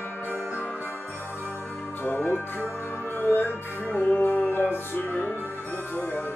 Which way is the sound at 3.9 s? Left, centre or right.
Left.